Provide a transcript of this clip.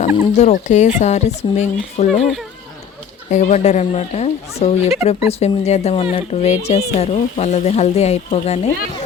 అందరూ ఒకేసారి స్విమ్మింగ్ పూల్లో ఎగబడ్డారనమాట. సో ఎప్పుడెప్పుడు స్విమ్మింగ్ చేద్దాం అన్నట్టు వెయిట్ చేస్తారు వాళ్ళది హల్దీ అయిపోగానే.